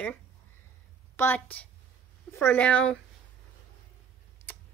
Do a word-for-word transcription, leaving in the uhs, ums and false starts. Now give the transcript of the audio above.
But for now,